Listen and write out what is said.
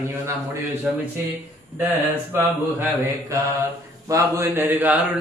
നമ്മോട് ചോദിച്ചു, അമ്മച്ചി, Does Babu have a car? ബാബുവിന് ഒരു കാറുണ്ട്.